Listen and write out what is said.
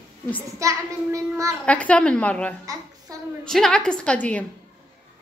مستعمل من مرة. أكثر من مرة. أكثر من. شنو عكس قديم؟